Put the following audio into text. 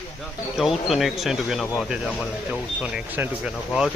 1461 રૂપિયાનો ભાવ છે આ માલના, 1461 રૂપિયાનો ભાવ.